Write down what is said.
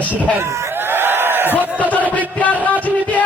শিখেন। গুপ্তচর বৃত্তি আর রাজনীতি।